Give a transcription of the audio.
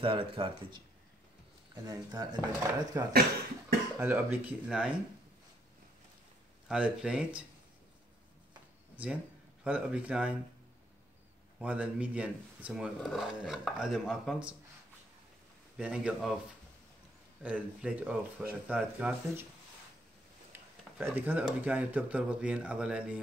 Thyroid cartilage. عندنا thyroid cartilage، هذا oblique line، هذا plate، زين، هذا oblique line وهذا ال median يسموه Adam apples بين angle of ال plate of thyroid cartilage. فعندك هذا oblique line تربط بين العضلة اللي.